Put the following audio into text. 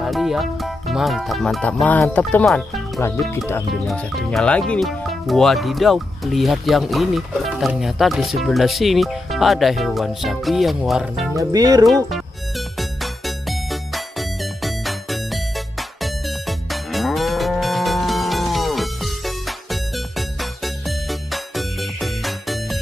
Kali ya. Mantap, mantap, mantap teman. Lanjut kita ambil yang satunya lagi nih. Wadidaw, lihat yang ini. Ternyata di sebelah sini ada hewan sapi yang warnanya biru.